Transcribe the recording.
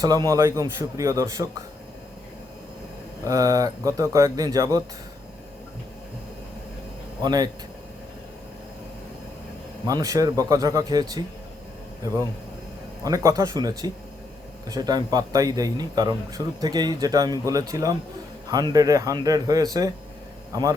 আসসালামু আলাইকুম সুপ্রিয় দর্শক, গত কয়েকদিন যাবৎ অনেক মানুষের বকাঝকা খেয়েছি এবং অনেক কথা শুনেছি, তো সেটা আমি পাত্তাই দেইনি, কারণ শুরু থেকেই যেটা আমি বলেছিলাম 100-এ 100 হয়েছে। আমার।